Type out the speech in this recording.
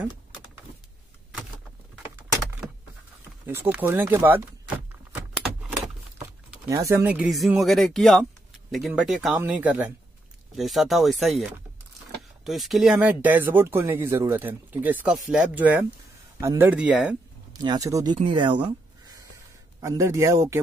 इसको खोलने के बाद यहाँ से हमने ग्रीजिंग वगैरह किया, लेकिन बट ये काम नहीं कर रहा है, जैसा था वैसा ही है। तो इसके लिए हमें डैशबोर्ड खोलने की ज़रूरत है, क्योंकि इसका फ्लैप जो है अंदर दिया है, यहाँ से तो दिख नहीं रहा होगा, अंदर दिया है वो।